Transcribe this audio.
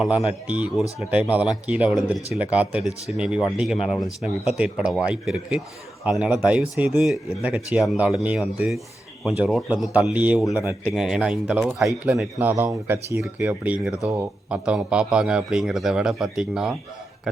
நட்டி ஒரு சில டைம் அதெல்லாம் கீழே விழுந்துருச்சு, இல்லை காற்றடிச்சு மேபி வண்டிக்கு மேலே விழுந்துச்சுன்னா விபத்து ஏற்பட வாய்ப்பு இருக்குது. அதனால் தயவுசெய்து எந்த கட்சியாக இருந்தாலுமே வந்து கொஞ்சம் ரோட்லேருந்து தள்ளியே உள்ளே நட்டுங்க. ஏன்னா இந்தளவு ஹைட்டில் நெட்டினா தான் உங்கள் கட்சி இருக்குது அப்படிங்கிறதோ மற்றவங்க பார்ப்பாங்க அப்படிங்கிறத விட பார்த்திங்கன்னா.